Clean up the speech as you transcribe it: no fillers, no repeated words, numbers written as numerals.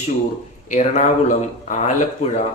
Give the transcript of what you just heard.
Thrissur, Ernakulam, Alappuzha,